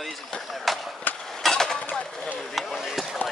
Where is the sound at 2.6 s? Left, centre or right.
Centre.